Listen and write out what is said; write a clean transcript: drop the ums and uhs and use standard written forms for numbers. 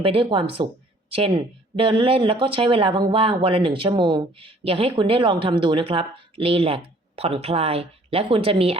ไปด้วยความสุข เช่น เดินเล่นแล้วก็ใช้เวลาว่างๆวันละ1 ชั่วโมง อยากให้คุณได้ลองทำดูนะครับ relax ผ่อนคลาย และคุณจะมี